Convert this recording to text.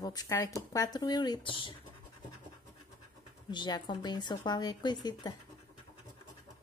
Vou buscar aqui 4 euritos. Já compensou qualquer coisita.